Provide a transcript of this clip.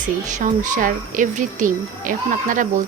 সংসার, এভরিথিং। এখন আপনারা।